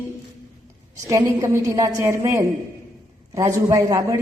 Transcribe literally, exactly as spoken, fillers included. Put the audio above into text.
Standing કમિટીના chairman Rajubhai રાબડ.